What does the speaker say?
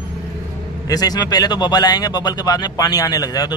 जैसे इसमें पहले तो बबल आएंगे, बबल के बाद में पानी आने लग जाएगा। तो।